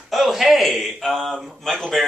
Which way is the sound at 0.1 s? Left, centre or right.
Centre.